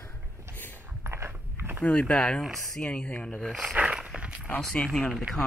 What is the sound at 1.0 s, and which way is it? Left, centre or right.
Biting, right.